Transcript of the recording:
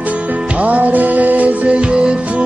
Are jeye.